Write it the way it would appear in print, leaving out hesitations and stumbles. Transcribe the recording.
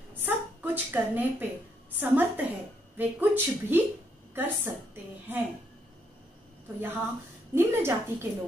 सब कुछ करने पे समर्थ है, वे कुछ भी कर सकते हैं। तो यहाँ निम्न जाति के लोग।